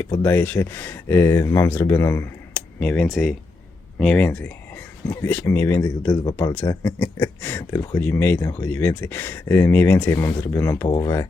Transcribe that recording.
Poddaję się. Mam zrobioną mniej więcej, wiecie, mniej więcej to te dwa palce. Ten wchodzi mniej, ten wchodzi więcej. Mniej więcej mam zrobioną połowę.